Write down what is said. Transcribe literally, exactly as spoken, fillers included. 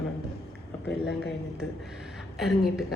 ഉണ്ട്. അപ്പോൾ എല്ലാം കഴിഞ്ഞിട്ട് ഇറങ്ങിയിട്ട്.